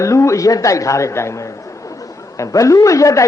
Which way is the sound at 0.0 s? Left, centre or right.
Left.